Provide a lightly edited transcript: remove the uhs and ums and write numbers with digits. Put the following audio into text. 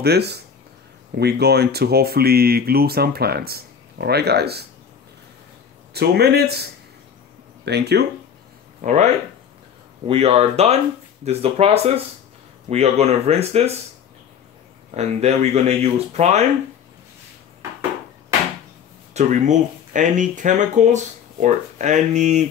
This, we're going to hopefully glue some plants. All right, guys, 2 minutes. Thank you. All right, we are done. This is the process. We are going to rinse this, and then we're going to use Prime to remove any chemicals or any